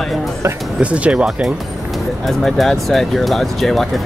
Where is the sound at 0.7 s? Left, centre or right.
Centre.